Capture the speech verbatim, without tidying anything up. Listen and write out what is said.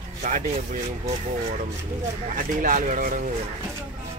Starting எப்படி இருக்கும், போக போக உடம்பு ஸ்டார்டிங்கில் ஆள் விட உடம்பு.